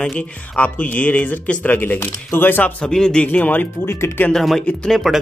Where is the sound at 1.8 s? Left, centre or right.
Left.